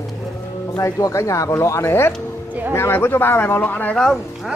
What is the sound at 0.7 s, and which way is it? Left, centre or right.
Speech, left.